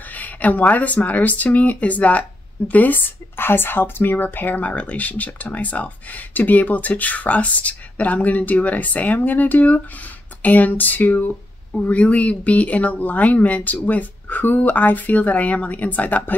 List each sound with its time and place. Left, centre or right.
0.1 s a woman's voice: left